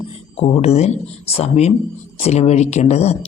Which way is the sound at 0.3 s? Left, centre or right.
Left.